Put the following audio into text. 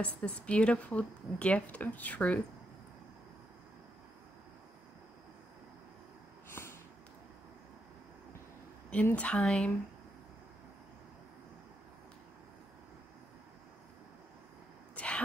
This beautiful gift of truth. In time to